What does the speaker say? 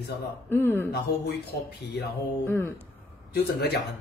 色的，然后会脱皮，然后就整个脚很。